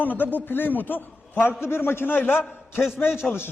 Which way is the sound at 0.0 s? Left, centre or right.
Left.